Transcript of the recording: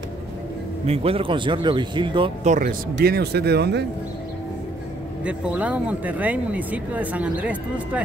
Me encuentro con el señor Leovigildo Torres. ¿Viene usted de dónde? Del poblado Monterrey, municipio de San Andrés Tuxtla,